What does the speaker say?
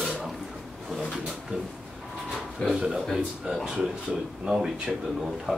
So now we check the lower part.